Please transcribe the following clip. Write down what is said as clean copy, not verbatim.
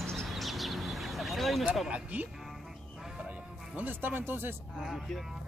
Ahí no estaba. Aquí y para allá. ¿Dónde estaba entonces? Metida.